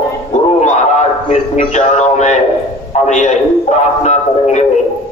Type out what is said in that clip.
गुरु महाराज के श्री चरणों में हम यही प्रार्थना करेंगे।